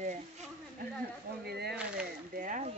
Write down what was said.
Un video de alguien.